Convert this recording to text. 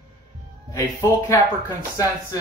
A full capper consensus.